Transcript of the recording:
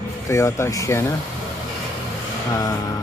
Toyota Sienna.